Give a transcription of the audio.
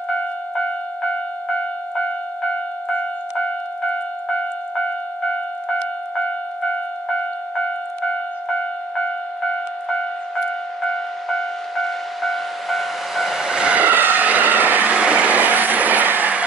(no speech)